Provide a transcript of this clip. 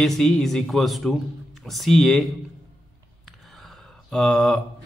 AC is equals to CA.